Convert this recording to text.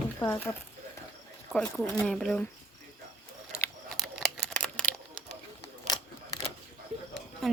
ปลากับ ก้อยกุ้งแม่ปะลุง